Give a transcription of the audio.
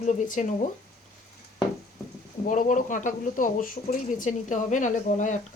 বেছে নেবো। বড় বড় কাঁটাগুলো তো অবশ্য করেই বেছে নিতে হবে, নাহলে গলায় আটকা।